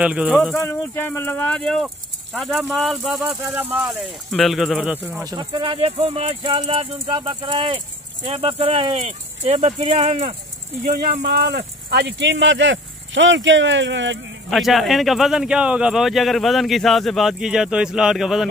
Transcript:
बिल्कुल। टोकन उस टाइम लवा दियो, सादा माल बाबा सादा माल है। बिल्कुल जबरदस्त माशाल्लाह। बकरा देखो माशाल्लाह, दूसरा बकरा है, ये बकरा है, ये बकरियां हैं, यो यहाँ माल आज कीमत सुन के। अच्छा, इनका वजन क्या होगा बाबा जी? अगर वजन के हिसाब से बात की जाए तो इस लाट का वजन?